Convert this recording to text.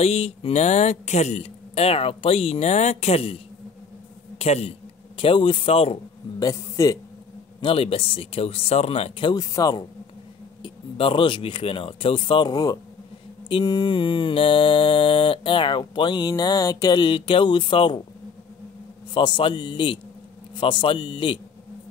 أعطيناك كل كوثر بث نەڵێ بەس كوثرنا كوثر بەڕژ بیخوێنەوە كوثر. إنا أعطيناك الكوثر فصل فصل.